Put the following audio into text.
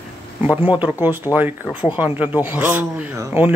But motor cost like $400. Oh, no. Only.